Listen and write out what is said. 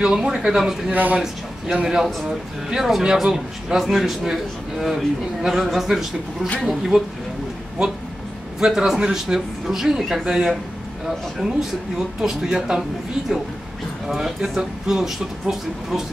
Белом море, когда мы тренировались, я нырял первым, у меня был разнырочное погружение, и вот в это разнырочное погружение, когда я окунулся, и вот то, что я там увидел, это было что-то просто.